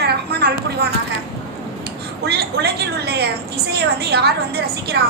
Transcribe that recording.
ரஹ்மான் அருள் புரிவானாக. உலகில் உள்ள இசையை வந்து யார் வந்து ரசிக்கிறாங்க?